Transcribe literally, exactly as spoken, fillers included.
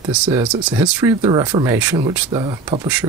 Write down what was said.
This is. It's a history of the Reformation, which the publisher